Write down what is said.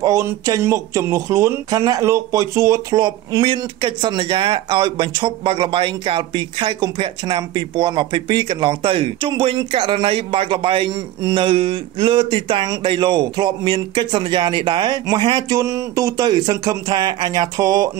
ប្អូនចេញមុខជំនួសខ្លួន ខណៈលោកពុយសួរធ្លាប់មានកិច្ចសន្យាឲ្យបញ្ឈប់បើកល្បែងកាលពីខែកុម្ភៈឆ្នាំ2022កន្លងទៅ។ ជុំវិញករណីបើកល្បែងនៅលើទីតាំងដីឡូធ្លាប់មានកិច្ចសន្យានេះដែរ មហាជនទូទៅសង្ឃឹមថាអាជ្ញាធរ